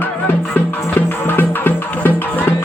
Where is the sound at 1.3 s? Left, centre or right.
Left.